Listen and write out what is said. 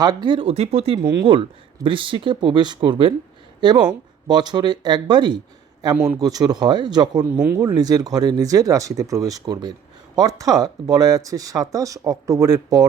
ভাগ্যের অধিপতি মঙ্গল বৃশ্চিকে প্রবেশ করবেন এবং বছরে একবারই এমন গোচর হয় যখন মঙ্গল নিজের ঘরে নিজের রাশিতে প্রবেশ করবেন। অর্থাৎ বলা যাচ্ছে 27 অক্টোবরের পর।